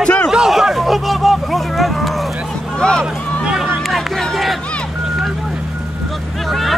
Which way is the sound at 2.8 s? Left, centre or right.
Centre.